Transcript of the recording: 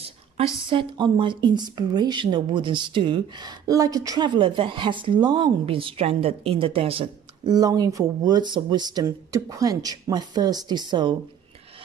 I sat on my inspirational wooden stool like a traveler that has long been stranded in the desert, longing for words of wisdom to quench my thirsty soul.